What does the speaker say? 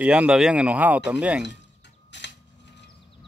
Y anda bien enojado también.